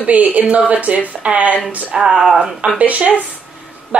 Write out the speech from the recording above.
Be innovative and ambitious, but